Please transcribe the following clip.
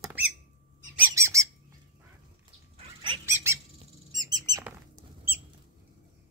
(no speech)